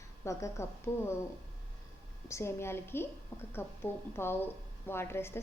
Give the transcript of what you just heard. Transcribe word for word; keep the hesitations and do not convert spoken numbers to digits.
ఒక కప్పు సేమియాలకి ఒక కప్పు పావు వాటర్ వేస్తే.